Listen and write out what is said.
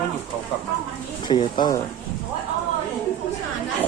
Creator.